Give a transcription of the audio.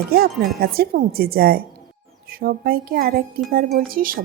আগে আপনার কাছে পৌঁছে যায়। সবাইকে আর একটিবার বলছি।